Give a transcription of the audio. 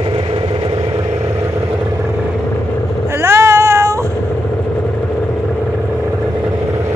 Hello?